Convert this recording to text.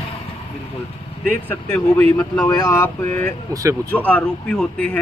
बिल्कुल देख सकते हो भाई, मतलब आप उससे पूछो। जो आरोपी होते हैं।